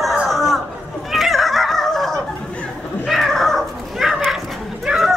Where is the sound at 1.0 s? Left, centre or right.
Centre.